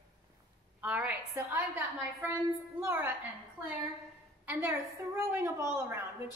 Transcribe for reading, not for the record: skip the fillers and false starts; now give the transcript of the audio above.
All right, so I've got my friends Laura and Claire, and they're throwing a ball around, which